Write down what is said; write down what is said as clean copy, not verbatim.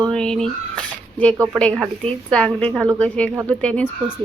रोहिणी जे कपडे घालती चांगले घालू कसे घालू त्यांनीच.